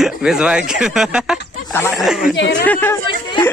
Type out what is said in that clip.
ᱵᱮᱥ ᱵᱟᱭ ᱟᱹᱭᱠᱟᱹᱣᱟ᱾